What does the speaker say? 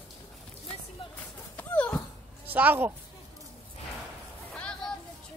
საღო.